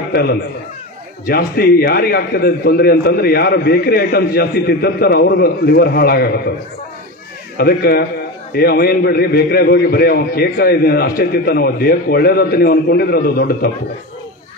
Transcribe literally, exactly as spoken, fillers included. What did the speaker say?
ಆಗ್ತಾ ಇಲ್ಲ. ಜಾಸ್ತಿ ಯಾರಿಗೆ ಆಗ್ತದೆ ತೊಂದರೆ ಅಂತಂದ್ರೆ, ಯಾರು ಬೇಕರಿ ಐಟಮ್ಸ್ ಜಾಸ್ತಿ ತಿಂತಿರ್ತಾರೆ ಅವ್ರಿಗೆ ಲಿವರ್ ಹಾಳಾಗತ್ತದ. ಅದಕ್ಕೆ ಏ ಅವ ಏನು ಬಿಡ್ರಿ, ಬೇಕ್ರಿಯಾಗ ಹೋಗಿ ಬರೀ ಅವ ಕೇಕ ಇದು ಅಷ್ಟೇ ತಿಂತಾನ, ದೇಹಕ್ಕೆ ಒಳ್ಳೇದಂತ ನೀವು ಅನ್ಕೊಂಡಿದ್ರೆ ಅದು ದೊಡ್ಡ ತಪ್ಪು.